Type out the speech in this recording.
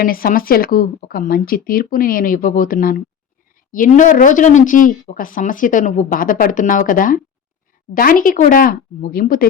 సమస్యలకు ఒక మంచి తీర్పుని నేను ఇవ్వబోతున్నాను. ఎన్నో రోజుల నుంచి ఒక సమస్యతో నువ్వు బాధపడుతున్నావు కదా, దానికి కూడా ముగింపు.